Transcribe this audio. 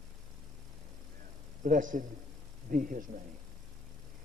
Blessed be his name.